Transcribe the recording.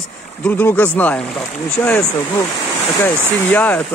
Друг друга знаем, да, получается, ну, такая семья, это.